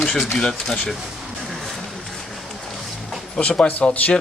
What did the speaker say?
Już jest bilet na sierpień. Proszę Państwa, od sierpnia.